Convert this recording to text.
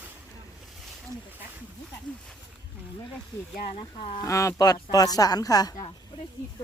ไม่ได้ฉีดยานะคะ ปลอดสารค่ะ จ้ะ